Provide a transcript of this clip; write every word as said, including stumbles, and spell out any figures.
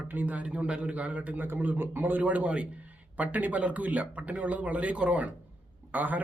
പട്ടിണി ദാരിദ്ര്യം ഉണ്ടായിരുന്ന ഒരു കാലഘട്ടത്തിൽ നിന്നൊക്കെ നമ്മൾ നമ്മൾ ഒരുപാട് മാറി. പട്ടിണി പലർക്കും ഇല്ല, പട്ടിണി ഉള്ളത് വളരെ കുറവാണ്. ആഹാരം.